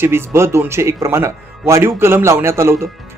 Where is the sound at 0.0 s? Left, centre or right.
Right.